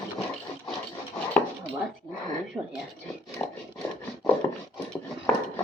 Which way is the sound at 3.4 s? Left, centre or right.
Centre.